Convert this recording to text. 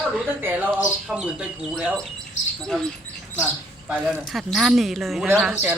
รู้ตั้งแต่เราเอาขมื่นไปถูแล้ว นะครับ น่ะไปแล้วนะ หันหน้าหนีเลย รู้ นะคะ แล้วตั้งแต่